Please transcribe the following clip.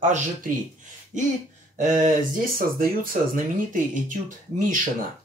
HG3. И здесь создаются знаменитый этюд Мишина.